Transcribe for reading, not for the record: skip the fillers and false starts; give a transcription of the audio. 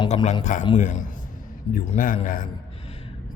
กำลังผาเมือง อยู่หน้างาน